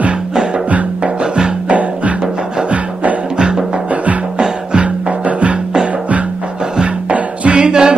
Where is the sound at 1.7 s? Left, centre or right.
Right.